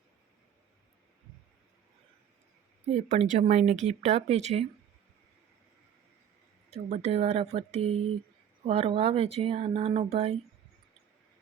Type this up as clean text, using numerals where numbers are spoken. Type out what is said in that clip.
એ પણ જમાઈને ગિફ્ટ આપે છે. તો બધે વારા ફરતી વારો આવે છે. આ નાનો ભાઈ.